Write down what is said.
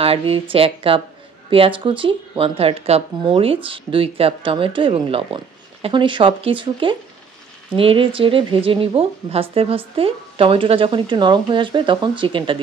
আর দিয়ে দিচ্ছি 1 কাপ পেঁয়াজ কুচি, 1/3 কাপ মরিচ, 2 কাপ টমেটো এবং লবণ। এখন এই সব কিছুকে নেড়ে চেড়ে ভেজে নিব। ভাজতে ভাজতে টমেটোটা যখন একটু নরম হয়ে আসবে তখন চিকেনটা দিয়ে।